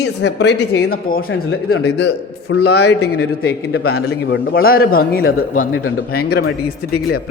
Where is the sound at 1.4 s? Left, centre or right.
Left.